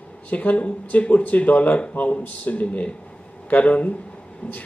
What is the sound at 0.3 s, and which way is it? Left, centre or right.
Speech, left.